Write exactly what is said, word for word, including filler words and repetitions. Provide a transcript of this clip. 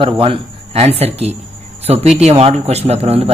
One answer key. So P T A model question paper வந்து.